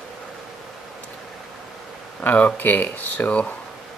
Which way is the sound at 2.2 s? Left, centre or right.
Left.